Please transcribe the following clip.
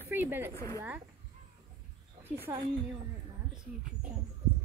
Three bullets in there. She's something new on it there. It's a YouTube channel.